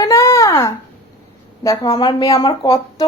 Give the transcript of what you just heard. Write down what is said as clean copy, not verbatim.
না। দেখো আমার মেয়ে আমার কত।